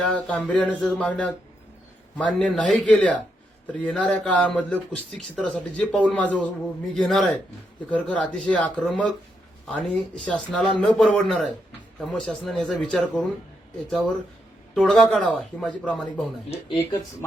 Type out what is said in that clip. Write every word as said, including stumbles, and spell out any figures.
गांभीर्याने जर मागण्या मान्य नाही केल्या तर येणाऱ्या काळामधलं कुस्ती क्षेत्रासाठी जे पाऊल माझं मी घेणार आहे ते खरोखर अतिशय आक्रमक आणि शासनाला न परवडणार आहे. त्यामुळे शासनाने याचा विचार करून याच्यावर तोडगा काढावा ही माझी प्रामाणिक भावना आहे. म्हणजे एकच.